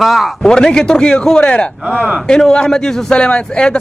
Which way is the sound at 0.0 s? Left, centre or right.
Centre.